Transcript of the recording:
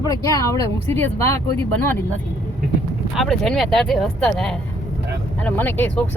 આપણે ક્યાં આવડે? હું સિરિયસ બા કોઈ દી બનવાની જ નથી. આપણે જન્મ્યા ત્યારથી હસતા જ આયા અને મને કઈ શોખ.